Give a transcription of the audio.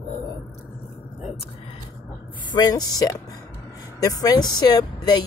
Friendship. The friendship that